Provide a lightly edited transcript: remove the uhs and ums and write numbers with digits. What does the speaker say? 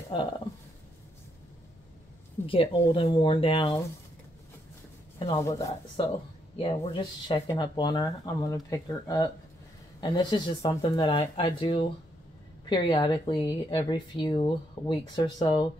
Get old and worn down and all of that. So yeah, we're just checking up on her. I'm gonna pick her up. And this is just something that I do periodically every few weeks or so.